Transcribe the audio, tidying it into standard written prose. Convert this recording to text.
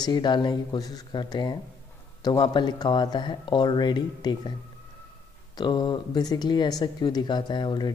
ही डालने की कोशिश करते हैं तो वहाँ पर लिखा हुआ आता है ऑलरेडी टेकन। तो बेसिकली ऐसा क्यों दिखाता है ऑलरेडी?